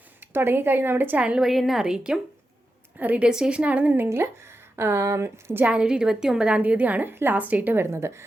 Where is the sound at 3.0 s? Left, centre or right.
Right.